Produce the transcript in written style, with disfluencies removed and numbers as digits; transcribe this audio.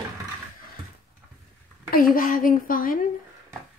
Are you having fun?